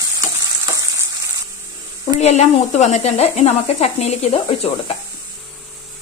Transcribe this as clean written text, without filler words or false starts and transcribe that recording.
ഉള്ളിയെല്ലാം മൂത്ത് വന്നിട്ടുണ്ട്. ഇനി നമുക്ക് ചട്നിയിലേക്ക് ഇത് ഒഴിച്ചു കൊടുക്കാം.